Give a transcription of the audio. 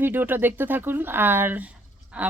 ভিডিওটা দেখতে থাকুন। আর।